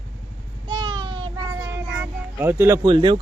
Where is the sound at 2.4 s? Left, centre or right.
Centre.